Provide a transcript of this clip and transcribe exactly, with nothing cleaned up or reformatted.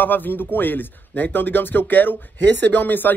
Vindo com eles, né? Então, digamos que eu quero receber uma mensagem.